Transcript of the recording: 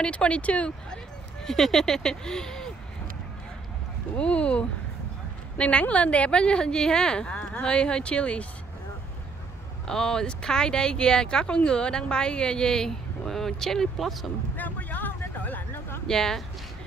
2022. Này nắng lên đẹp á gì ha. Hơi hơi chilly. Oh, it's kite day kìa, có con ngựa đang bay kìa gì. Wow, cherry blossom. Không có gió không đến nỗi lạnh đâu con. Dạ.